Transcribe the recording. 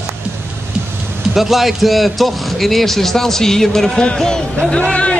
Dat lijkt toch in eerste instantie hier met een full pull.